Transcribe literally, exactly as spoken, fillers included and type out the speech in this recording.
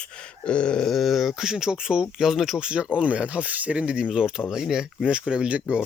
Ee, kışın çok soğuk, yazın da çok sıcak olmayan, hafif serin dediğimiz ortamda yine güneş görebilecek bir ortam.